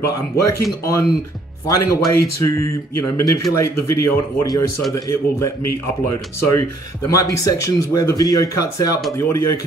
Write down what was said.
But I'm working on finding a way to, you know, manipulate the video and audio so that it will let me upload it. So there might be sections where the video cuts out, but the audio